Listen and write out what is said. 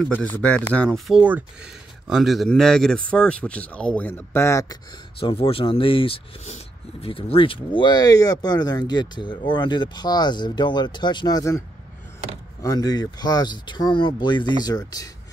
But there's a bad design on Ford. Undo the negative first, which is all the way in the back. So unfortunately on these, if you can reach way up under there and get to it, or undo the positive, don't let it touch nothing. Undo your positive terminal. I believe these are